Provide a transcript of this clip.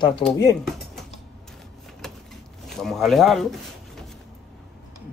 Está todo bien. Vamos a alejarlo.